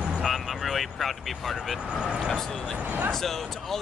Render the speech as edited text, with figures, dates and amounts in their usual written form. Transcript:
I'm really proud to be a part of it. Absolutely. So to all